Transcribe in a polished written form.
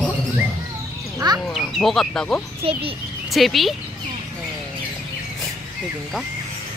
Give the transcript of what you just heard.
어? 뭐 같다고? 제비. 제비? 제비인가?